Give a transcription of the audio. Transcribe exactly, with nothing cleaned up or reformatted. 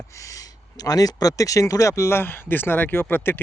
आणि प्रत्येक शेंग थोडी आपल्याला दिसणार आहे किंवा प्रत्येक.